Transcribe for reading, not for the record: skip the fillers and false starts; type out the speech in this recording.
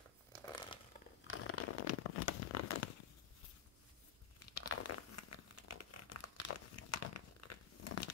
(no speech)